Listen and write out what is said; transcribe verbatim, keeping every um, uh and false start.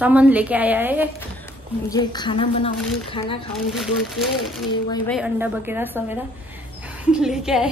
सामान लेके आया है। ये खाना बनाऊंगी, खाना खाऊंगी बोल के ये वही वही अंडा वगैरह सवेरा लेके आए।